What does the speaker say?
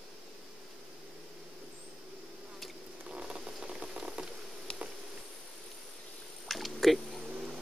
Okay.